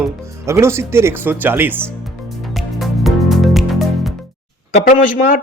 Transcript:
6969140. કપડવંજમાં.